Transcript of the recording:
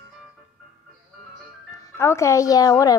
Okay, yeah, whatever.